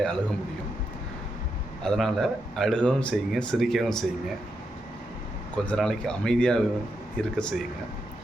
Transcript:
அழுக முடியும். அதனால் அழுகவும் செய்யுங்க, சிரிக்கவும் செய்யுங்க. கொஞ்ச நாளைக்கு அமைதியாக இருக்க செய்யுங்க.